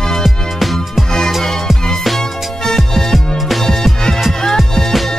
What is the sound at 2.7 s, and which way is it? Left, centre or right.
Music, centre.